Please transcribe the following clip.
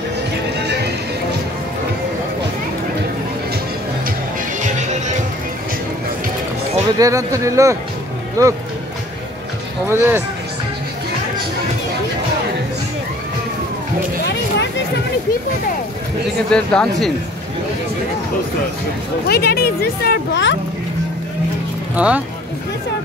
Over there, Anthony, look. Look. Over there. Daddy, why is there so many people there? I think they're dancing. Wait, Daddy, is this our block? Huh? Is this our